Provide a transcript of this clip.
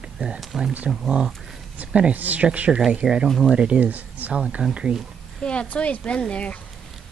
Look at the limestone wall. Some kind of structure right here. I don't know what it is. It's solid concrete. Yeah, it's always been there.